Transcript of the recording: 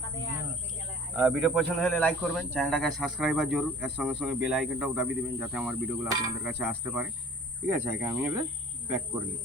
Video পছন্দ হলে like করবেন, চ্যানেলটাকে সাবস্ক্রাইবার জরুর, এর সঙ্গে সঙ্গে বেল আইকনটাও দাবিয়ে দেবেন যাতে আমার ভিডিওগুলো আপনাদের কাছে আসতে পারে। ঠিক আছে, একে আমি এবার প্যাক করে নিই।